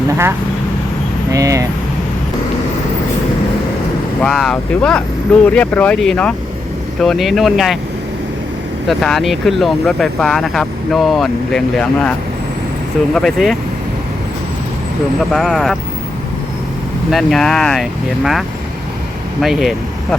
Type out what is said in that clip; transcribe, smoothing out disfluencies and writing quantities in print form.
นะฮะ นี่ ว้าว ถือว่าดูเรียบร้อยดีเนาะ โซนนี้นู่นไง สถานีขึ้นลงรถไฟฟ้านะครับ โน่นเหลืองๆนะฮะ ซูมเข้าไปสิ ซูมเข้าไปครับ นั่นไง เห็นไหม ไม่เห็น